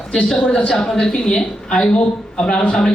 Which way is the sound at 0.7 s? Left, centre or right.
Centre.